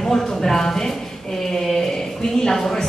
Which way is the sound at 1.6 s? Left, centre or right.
Centre.